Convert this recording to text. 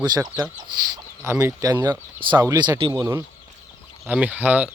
बघू शकता, आम्ही त्यांना सावलीसाठी म्हणून आम्ही हा.